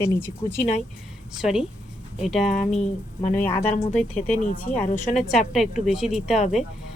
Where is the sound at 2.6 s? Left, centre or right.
Left.